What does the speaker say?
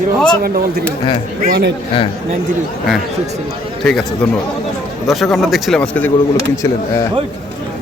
0733 18 93 63। ঠিক আছে, ধন্যবাদ। দর্শক, আমরা দেখছিলাম আজকে যে গরুগুলো কিনছিলেন।